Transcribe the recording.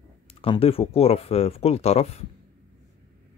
كنضيفوا كره في كل طرف.